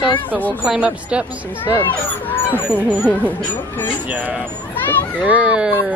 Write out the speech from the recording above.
But we'll climb up steps instead. Yeah. Good girl.